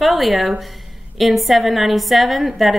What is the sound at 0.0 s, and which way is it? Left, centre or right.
A woman's voice, centre.